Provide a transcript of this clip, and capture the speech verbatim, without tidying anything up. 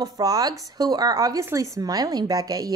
Frogs who are obviously smiling back at you.